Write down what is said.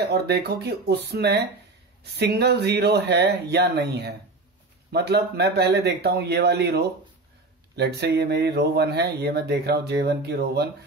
और देखो कि उसमें सिंगल जीरो है या नहीं है। मतलब मैं पहले देखता हूं ये वाली रो, लेट से ये मेरी रो 1 है, ये मैं देख रहा हूं J1 की रो 1।